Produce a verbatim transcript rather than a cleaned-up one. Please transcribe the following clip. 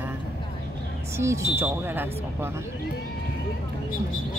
黐住咗㗎啦，傻瓜。